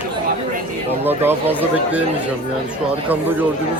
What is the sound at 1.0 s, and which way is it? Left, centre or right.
Speech, centre.